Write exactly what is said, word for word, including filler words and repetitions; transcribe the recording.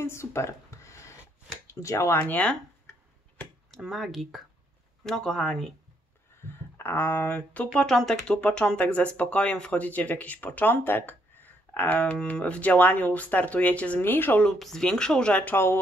Więc super. Działanie. Magik. No kochani. A tu początek, tu początek, ze spokojem wchodzicie w jakiś początek. W działaniu startujecie z mniejszą lub z większą rzeczą.